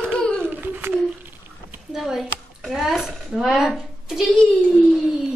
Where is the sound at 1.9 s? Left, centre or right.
Centre.